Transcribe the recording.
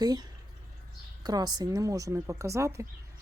Красень не можу не показати.